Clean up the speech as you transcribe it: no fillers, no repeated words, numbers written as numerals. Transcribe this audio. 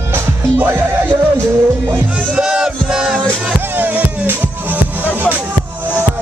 Oh, yeah, yeah, yeah, yeah. Love life.